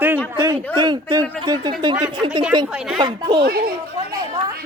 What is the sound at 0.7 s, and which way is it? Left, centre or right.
Speech, centre.